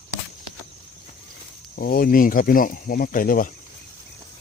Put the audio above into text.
โอ้ยนิ่งครับพี่น้อง บ่มาไกลเลยวะ